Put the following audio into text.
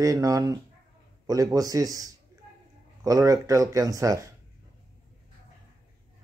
Non polyposis colorectal cancer.